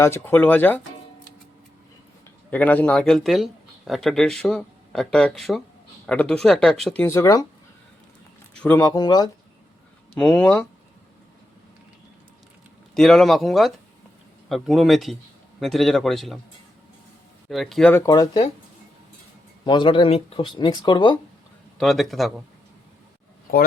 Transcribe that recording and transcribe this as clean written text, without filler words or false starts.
আছে খোল ভাজা, এখানে আছে নারকেল তেল, একটা 150, একটা 100, একটা 200, একটা 100, 300 গ্রাম। ছুড়ো মাখন গাদ, মহুয়া, তেলওয়ালা মাখন গাদ আর গুঁড়ো মেথি, মেথিটা যেটা করেছিলাম। এবার কীভাবে কড়াতে মশলাটা মিক্স করব তোমরা দেখতে থাকো। কড়াই।